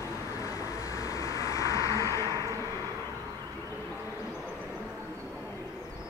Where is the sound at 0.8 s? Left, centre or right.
Left.